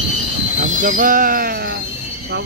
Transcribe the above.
Hamsafar.